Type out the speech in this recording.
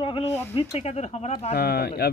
अभी तक हमरा बाद। हाँ।